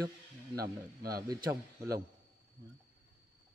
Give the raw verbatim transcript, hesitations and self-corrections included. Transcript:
Nằm vào bên trong cái lồng.